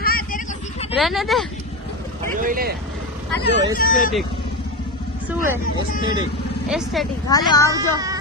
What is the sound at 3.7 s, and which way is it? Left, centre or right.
Speech, left.